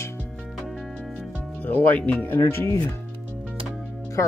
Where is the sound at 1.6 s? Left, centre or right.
Left.